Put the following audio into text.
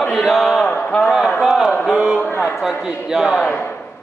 บิดาข้าเฝ้าดูหัตถกิจใหญ่